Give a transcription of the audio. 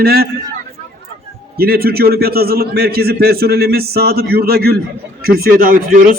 Yine Türkiye Olimpiyat Hazırlık Merkezi personelimiz Sadık Yurdagül kürsüye davet ediyoruz.